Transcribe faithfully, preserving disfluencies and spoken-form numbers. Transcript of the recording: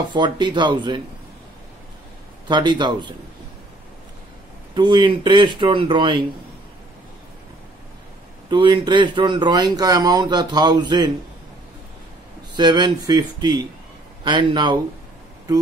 Forty thousand, thirty thousand. To interest on drawing, to interest on drawing का amount था thousand seven fifty and now.